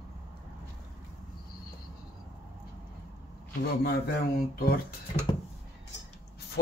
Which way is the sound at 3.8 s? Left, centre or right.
Left.